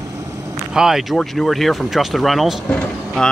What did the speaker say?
Hi, George Neward here from Trusted Rentals.